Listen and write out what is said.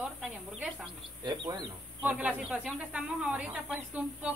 Tortas y hamburguesas. Es bueno. Porque la situación que estamos ahorita pues es un poco.